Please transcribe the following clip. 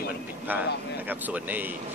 มันผิดพลาดนะครับ ส่วนใน